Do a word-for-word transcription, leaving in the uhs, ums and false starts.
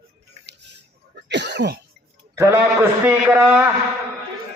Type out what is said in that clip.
चला, कुस्ती करा.